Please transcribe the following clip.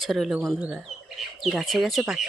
রইল বন্ধুরা, গাছে গাছে পাখি।